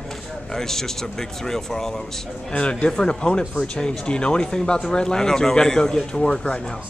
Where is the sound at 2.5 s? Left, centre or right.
Left.